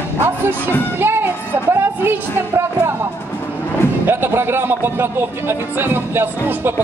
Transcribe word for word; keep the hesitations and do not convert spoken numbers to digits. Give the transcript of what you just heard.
Осуществляется по различным программам. Это программа подготовки офицеров для службы.